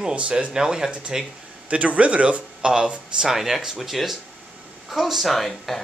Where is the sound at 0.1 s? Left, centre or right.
Right.